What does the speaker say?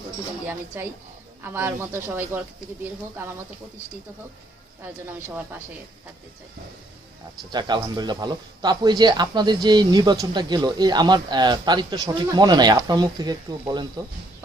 প্রতিবন্ধী। আমি চাই আমার মতো সবাই ঘর থেকে বের হোক, আমার মতো প্রতিষ্ঠিত হোক, তার জন্য আমি সবার পাশে থাকতে চাই। আচ্ছা, যাক আলহামদুলিল্লাহ ভালো। তো আপু, এই যে আপনাদের যে এই নির্বাচনটা গেল, এই আমার তারিখটা সঠিক মনে নাই, আপনার মুখ থেকে একটু বলেন তো।